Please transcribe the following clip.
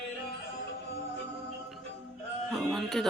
ভগবানকে।